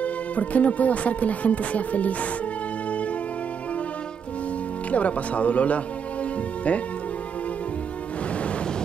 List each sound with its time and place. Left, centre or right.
0.0 s speech: left
4.9 s speech: left